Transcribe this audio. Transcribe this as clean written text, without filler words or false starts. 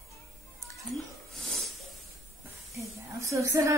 ठीक है, अब।